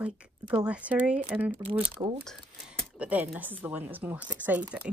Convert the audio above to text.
like glittery and rose gold. But then this is the one that's most exciting.